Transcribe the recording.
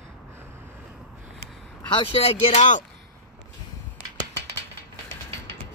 How should I get out?